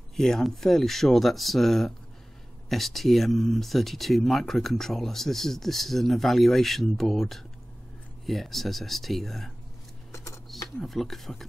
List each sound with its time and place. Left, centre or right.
0.1 s speech: centre
10.1 s a sound: left
10.8 s speech: centre